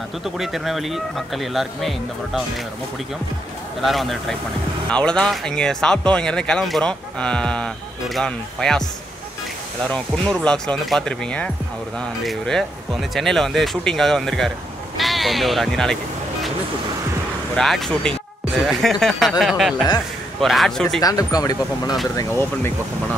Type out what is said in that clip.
தூத்துக்குடி திருநெல்வேலி மக்கள் எல்லாருக்குமே இந்த பரோட்டா வந்து ரொம்ப பிடிக்கும். எல்லோரும் வந்து ட்ரை பண்ணுங்கள். அவ்வளோதான், இங்கே சாப்பிட்டோம், இங்கேருந்து கிளம்ப போகிறோம். இவர் தான் ஃபயாஸ். எல்லோரும் குன்னூர் பிளாக்ஸில் வந்து பார்த்துருப்பீங்க. அவர் தான் வந்து இவர். இப்போ வந்து சென்னையில் வந்து ஷூட்டிங்காக வந்திருக்காரு. இப்போ வந்து ஒரு 5 நாளைக்கு என்ன ஷூட்டிங்? ஒரு ஆட் ஷூட்டிங். இல்லை, ஒரு ad shooting. Stand up comedy perform பண்ண வந்திருந்தேங்க. Open mic perform பண்ண.